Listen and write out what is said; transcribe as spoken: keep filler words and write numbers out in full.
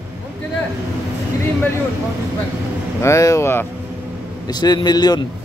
ممكن عشرين مليون موجود بنك. Aywa. عشرين مليون.